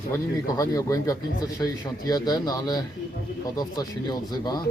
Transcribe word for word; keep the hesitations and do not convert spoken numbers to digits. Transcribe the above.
Dzwonimy, kochani, o gołębia pięćset sześćdziesiąt jeden, ale hodowca się nie odzywa.